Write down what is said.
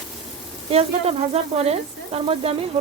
পেঁয়াজ বাটা ভাজার পরে তার মধ্যে আমি